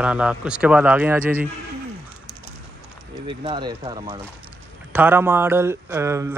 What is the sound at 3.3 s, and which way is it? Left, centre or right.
A man's voice, centre.